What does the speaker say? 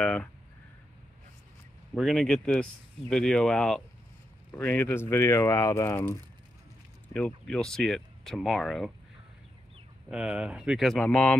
We're gonna get this video out. We're gonna get this video out. You'll see it tomorrow. Because my mom